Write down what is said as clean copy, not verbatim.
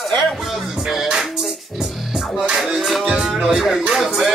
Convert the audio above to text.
And cousin, man. You know, he the man.